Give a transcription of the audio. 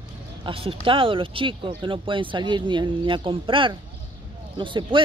Asustados los chicos que no pueden salir ni a comprar. No se puede.